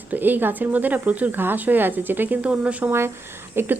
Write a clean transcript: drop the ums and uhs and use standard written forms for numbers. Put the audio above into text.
তো এই গাছের মধ্যে না প্রচুর ঘাস হয়ে আছে, যেটা কিন্তু অন্য সময় একটু।